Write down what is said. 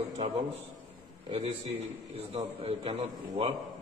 Troubles. ADC is not, cannot work.